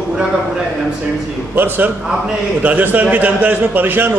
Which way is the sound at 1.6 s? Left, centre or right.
Right.